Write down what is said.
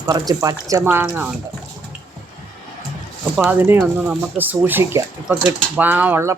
കുറച്ച് പച്ചമാങ്ങ ഉണ്ട്. അപ്പോൾ അതിനെ ഒന്ന് നമുക്ക് സൂക്ഷിക്കാം. ഇപ്പം മാങ്ങ ഉള്ള.